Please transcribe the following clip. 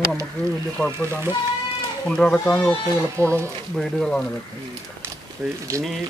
നമുക്ക് വലിയ കുഴപ്പമില്ലാണ്ട് കൊണ്ടു നടക്കാനും ഒക്കെ എളുപ്പമുള്ള ബ്രീഡുകളാണ് ഇതൊക്കെ. ഇതിന്.